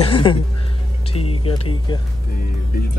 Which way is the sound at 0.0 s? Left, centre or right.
Left.